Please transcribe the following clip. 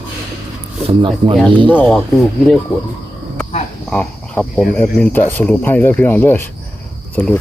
สำหรับงวดนี้ มาออกลูกอยู่ในขวด เอาครับผม แอดมินจะสรุปให้แล้วพี่น้องเด้อ สรุป